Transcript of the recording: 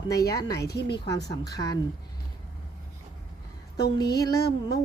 นัยยะไหนที่มีความสำคัญ ตรงนี้เริ่มเมื่อ